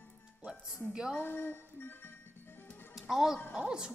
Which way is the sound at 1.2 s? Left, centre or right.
Left.